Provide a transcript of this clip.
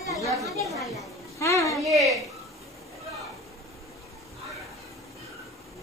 হ্যাঁ।